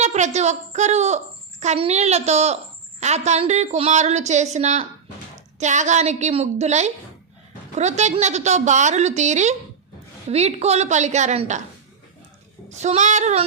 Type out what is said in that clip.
ప్రతి ఒక్కరూ కన్నీళ్లతో ఆ తండ్రి కుమారులు చేసిన త్యాగానికి ముగ్ధులై కృతజ్ఞతతో బారులు తీరి వీడ్కోలు పలికారంట. సుమారు